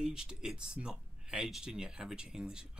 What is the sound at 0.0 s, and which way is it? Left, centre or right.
Speech, centre.